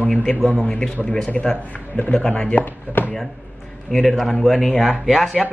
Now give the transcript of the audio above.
Ngintip, gua mau ngintip seperti biasa, kita deg-degan aja ke kalian. Ini udah di tangan gua nih ya. Ya siap.